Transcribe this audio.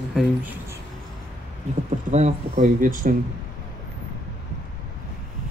Niechaj im świeci. Niech odpoczywają w pokoju wiecznym.